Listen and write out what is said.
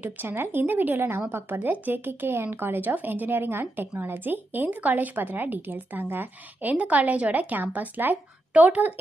YouTube channel. இந்த வீடியோவில் நாம பார்க்க போகிறது JKKN College of Engineering and Technology. இந்த காலேஜ் பற்றின டீட்டெயில்ஸ் தாங்க. இந்த காலேஜோட campus life, total.